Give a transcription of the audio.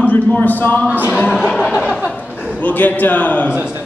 100 more songs, and then we'll get.